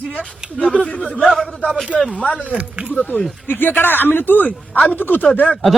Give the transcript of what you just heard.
তুই কি কারা? আমি না তুই? আমি তো কোথায় দেখ।